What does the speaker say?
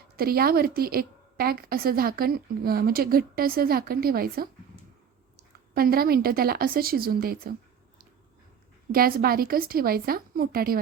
तर यावरती एक पॅक असं झाकण, म्हणजे घट्ट असं झाकण ठेवायचं. 15 मिनटं त्याला असं शिजून द्यायचं. गॅस बारीकच ठेवायचा, मोठा ठेवायचा.